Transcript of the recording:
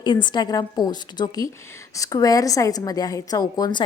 Instagram post, जो की square साईजमध्ये आहे, चौकोन.